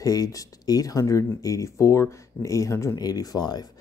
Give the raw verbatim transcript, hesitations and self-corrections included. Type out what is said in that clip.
Page eight hundred eighty-four and eight hundred eighty-five.